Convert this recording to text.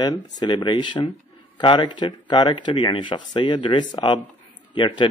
Celebration. Character، character يعني شخصية. Dress up يرتدي.